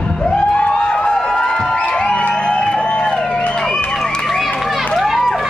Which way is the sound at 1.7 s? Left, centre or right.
Left.